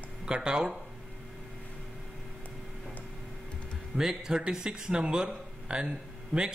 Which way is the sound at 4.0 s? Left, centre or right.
Centre.